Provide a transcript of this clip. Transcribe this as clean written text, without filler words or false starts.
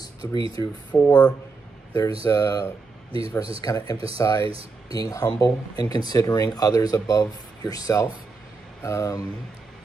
3 through 4, there's these verses kind of emphasize being humble and considering others above yourself.